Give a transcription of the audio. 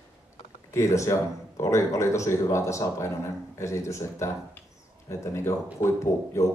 Kiitos, ja oli tosi hyvä tasapainoinen esitys, että niin huippujoukkue.